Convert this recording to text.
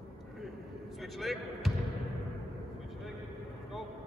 Switch leg. Switch leg. Go.